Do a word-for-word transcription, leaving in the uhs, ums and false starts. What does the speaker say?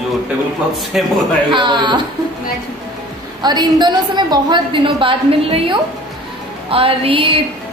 जो table cloth same हो रहा है। हाँ। और इन दोनों से मैं बहुत दिनों बाद मिल रही हूँ और ये।